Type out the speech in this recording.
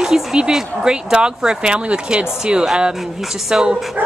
He'd be a great dog for a family with kids too. He's just so